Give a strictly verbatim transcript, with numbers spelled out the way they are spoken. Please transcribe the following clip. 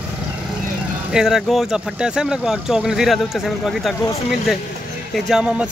इधर गोश्त दा फट्टा से मेरे को चौक नजीरा दे उत्ते से मेरे को अगी गोश्त मिलदे। ये जामा।